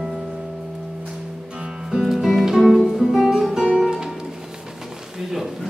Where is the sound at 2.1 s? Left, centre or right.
Centre.